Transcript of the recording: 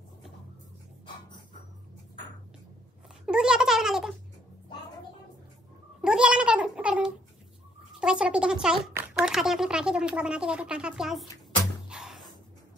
दूध लिया तो चाय बना लेते हैं, दूध लिया मैं कर दूंगी। तो वैसे चलो पीते हैं चाय और खाते हैं अपने पराठे जो हम सुबह बना के गए थे, पराठा प्याज।